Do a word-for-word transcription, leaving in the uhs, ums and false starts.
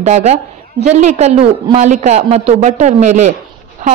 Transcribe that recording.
ಇದ್ದಾಗ ಜಲ್ಲಿಕಲ್ಲು ಮಾಲೀಕ ಮತ್ತು ಭಟ್ಟರ್ ಮೇಲೆ.